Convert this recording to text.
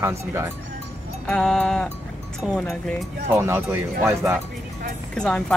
Handsome guy? Tall and ugly. Tall and ugly. Why is that? Because I'm